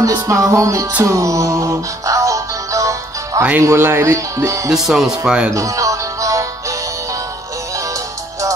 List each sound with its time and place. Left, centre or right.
0.0 s music: right
3.6 s speech: right
4.6 s speech: centre
5.5 s music: right